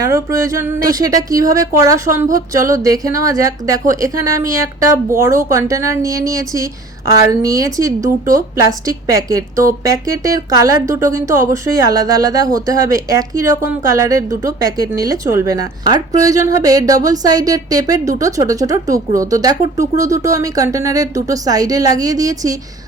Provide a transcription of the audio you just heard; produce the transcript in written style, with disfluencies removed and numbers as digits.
কেনারও প্রয়োজন নেই। তো সেটা কিভাবে করা সম্ভব চলো দেখে নেওয়া যাক। দেখো, এখানে আমি একটা বড় কন্টেনার নিয়ে নিয়েছি আর নিয়েছি দুটো প্লাস্টিক প্যাকেট। তো প্যাকেটের কালার দুটো কিন্তু অবশ্যই আলাদা আলাদা হতে হবে, একই রকম কালারের দুটো প্যাকেট নিলে চলবে না। আর প্রয়োজন হবে ডবল সাইডের টেপের দুটো ছোট ছোট টুকরো। তো দেখো, টুকরো দুটো আমি কন্টেনারের দুটো সাইডে লাগিয়ে দিয়েছি।